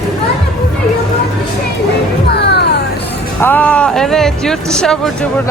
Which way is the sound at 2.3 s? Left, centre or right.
Left.